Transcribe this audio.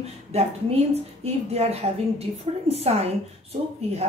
That means if they are having different sign, so we have